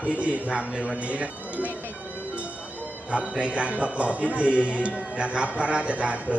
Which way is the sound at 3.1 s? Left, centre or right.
Right.